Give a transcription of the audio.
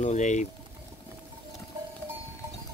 Nu le-ai.